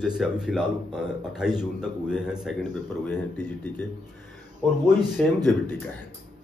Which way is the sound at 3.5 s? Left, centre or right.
Centre.